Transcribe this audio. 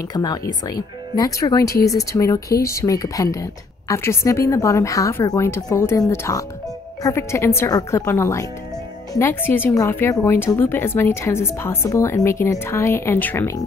Come out easily. Next, we're going to use this tomato cage to make a pendant. After snipping the bottom half, we're going to fold in the top. Perfect to insert or clip on a light. Next, using raffia, we're going to loop it as many times as possible and making a tie and trimming.